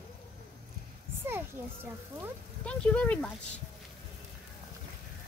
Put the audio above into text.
Sir, here's your food. Thank you very much.